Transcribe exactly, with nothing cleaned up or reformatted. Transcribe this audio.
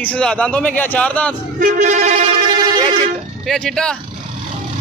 तीस हज़ार। दांतों में क्या चार दांत? चिट्टा।